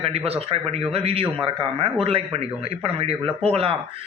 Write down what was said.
கண்டிப்பாக சப்ஸ்கிரைப் பண்ணிக்கோங்க. வீடியோ மறக்காமல் ஒரு லைக் பண்ணிக்கோங்க. இப்போ நம்ம வீடியோக்குள்ளே போகலாம்.